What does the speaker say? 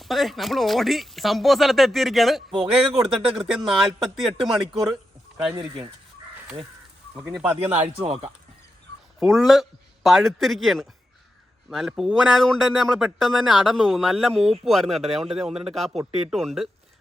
അതെ, നമ്മൾ ഓടി സംഭവ സ്ഥലത്ത് എത്തിയിരിക്കുകയാണ്. പുകയൊക്കെ കൊടുത്തിട്ട് കൃത്യം 48 മണിക്കൂർ കഴിഞ്ഞിരിക്കുകയാണ്. നമുക്കിനി പതിയെ ഒന്ന് അഴിച്ചു നോക്കാം. ഫുള്ള് പഴുത്തിരിക്കുകയാണ്. നല്ല പൂവനായതുകൊണ്ട് തന്നെ നമ്മൾ പെട്ടെന്ന് തന്നെ അടന്നു പോകും. നല്ല മൂപ്പുമായിരുന്നു കേട്ടോ. അതുകൊണ്ട് ഒന്ന് രണ്ട് കാ പൊട്ടിയിട്ടുമുണ്ട്.